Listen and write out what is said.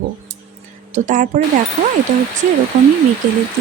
তো তারপরে দেখো এটা হচ্ছে এরকমই বিকেলের।